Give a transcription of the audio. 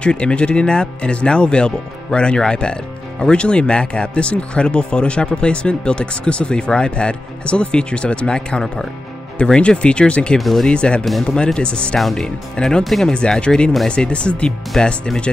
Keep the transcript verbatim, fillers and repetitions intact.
Image editing app and is now available right on your iPad. Originally a Mac app, this incredible Photoshop replacement built exclusively for iPad has all the features of its Mac counterpart. The range of features and capabilities that have been implemented is astounding, and I don't think I'm exaggerating when I say this is the best image